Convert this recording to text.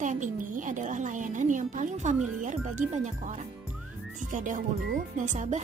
ATM ini adalah layanan yang paling familiar bagi banyak orang. Jika dahulu nasabah